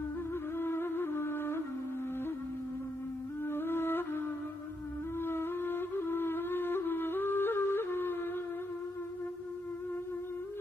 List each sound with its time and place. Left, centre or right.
0.6 s music: left
3.4 s music: left
5.2 s flute: left